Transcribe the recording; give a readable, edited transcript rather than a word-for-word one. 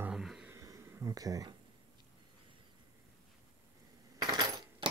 Okay.